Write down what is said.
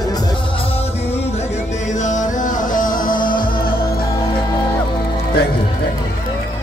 Thank you.